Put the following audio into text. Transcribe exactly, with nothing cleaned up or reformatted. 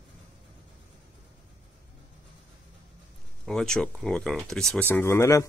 Лачок, вот он, тридцать восемь два ноль.